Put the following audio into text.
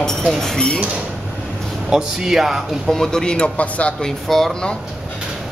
Confit, ossia un pomodorino passato in forno.